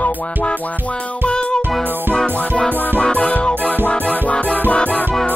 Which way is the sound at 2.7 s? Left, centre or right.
Left.